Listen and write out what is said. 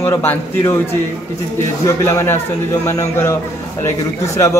ବାନ୍ତି ରହୁଛି, କିଛି ଝିଅ ପିଲାମାନେ ଆସୁଛନ୍ତି ଯେଉଁମାନଙ୍କର ଲାଇକ୍ ଋତୁସ୍ରାବ।